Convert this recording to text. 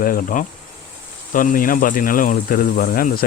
வேகட்டும். திறந்தீங்கன்னா பார்த்தீங்கன்னாலே உங்களுக்கு தெரியுது பாருங்கள். அந்த.